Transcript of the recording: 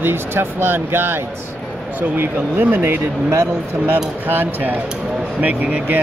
These Teflon guides. So we've eliminated metal-to-metal contact, making again